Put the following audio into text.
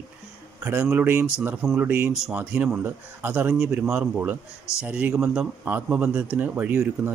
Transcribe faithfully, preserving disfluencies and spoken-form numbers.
ഘടകങ്ങളുടെയും സന്ദർഭങ്ങളുടെയും സ്വാധീനമുണ്ട്. അതറിഞ്ഞ് പെരുമാറുമ്പോൾ ശാരീരിക ബന്ധം ആത്മബന്ധത്തിന് വഴിയൊരുക്കുന്ന.